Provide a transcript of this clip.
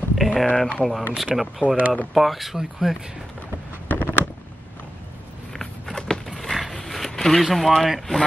And hold on, I'm just gonna pull it out of the box really quick. The reason why we're not